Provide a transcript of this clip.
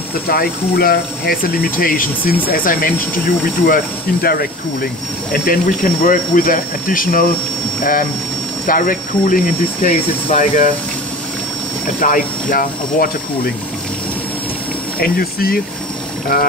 The Dicooler has a limitation since, as I mentioned to you, we do an indirect cooling, and then we can work with an additional direct cooling. In this case, it's like a water cooling. And you see,